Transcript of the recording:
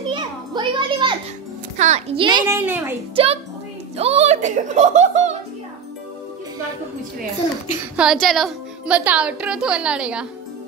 वही वाली बात। हाँ ये नहीं नहीं नहीं भाई चुप। ओ देखो किस बात को पूछ रहे हैं। हाँ चलो बताओ, ट्रुथ बोलना पड़ेगा।